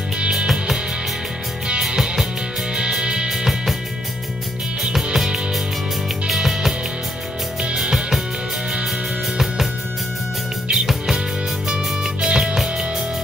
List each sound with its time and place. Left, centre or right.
1.9 s music: centre
6.2 s music: centre
7.7 s music: centre
10.7 s music: centre